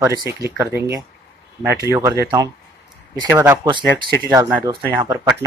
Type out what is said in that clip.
पर इसे क्लिक कर देंगे। मैं ट्रियो कर देता हूँ। इसके बाद आपको सिलेक्ट सिटी डालना है दोस्तों, यहाँ पर पटना।